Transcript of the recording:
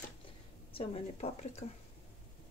Це в мене паприка.